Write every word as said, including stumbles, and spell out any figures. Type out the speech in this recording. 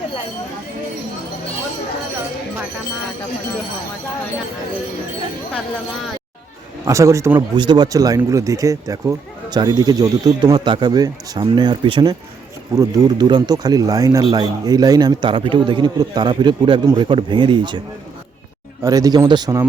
বাটা মাছ, কাতলা মাছ। আশা করছি তোমরা বুঝতে পারছো লাইনগুলো দেখে। দেখো চারিদিকে যতদূর তোমরা তাকাবে, সামনে আর পিছনে পুরো দূর দূরান্ত খালি লাইন আর লাইন। এই লাইন আমি তারাপীঠেও দেখিনি, পুরো তারাপীঠে পুরো একদম রেকর্ড ভেঙে দিয়েছে। আর এদিকে আমাদের সোনা।